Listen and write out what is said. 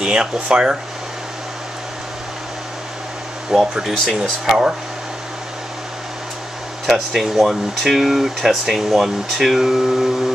The amplifier while producing this power. Testing 1, 2, testing 1, 2.